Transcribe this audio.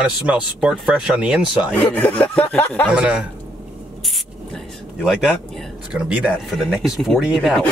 To smell Sport Fresh on the inside. I'm going to... Nice. You like that? Yeah. It's going to be that for the next 48 hours.